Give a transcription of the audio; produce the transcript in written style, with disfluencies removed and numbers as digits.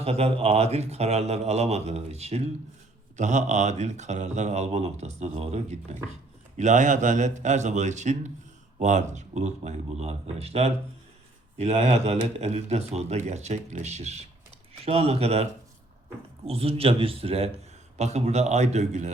Kadar adil kararlar alamadığı için daha adil kararlar alma noktasına doğru gitmek. İlahi adalet her zaman için vardır. Unutmayın bunu arkadaşlar. İlahi adalet eninde sonunda gerçekleşir. Şu ana kadar uzunca bir süre, bakın burada ay döngüleri.